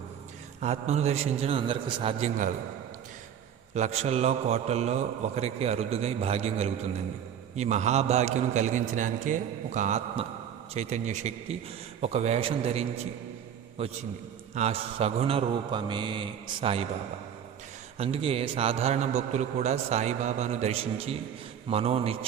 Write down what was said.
ఆత్మను దర్శించడం అందరికీ సాధ్యం కాదు. లక్షల్లో కోట్లల్లో ఒకరికి అరుదుగా ఈ భాగ్యం కలుగుతుందండి. ఈ మహాభాగ్యం కలిగించడానికే ఒక ఆత్మ చైతన్య శక్తి ఒక వేషం ధరించి వచ్చింది. ఆ సగుణ రూపమే సాయిబాబా. అందుకే సాధారణ భక్తులు కూడా సాయిబాబాను దర్శించి మనోనిశ్చ.